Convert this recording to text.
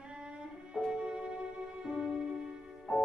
(no speech)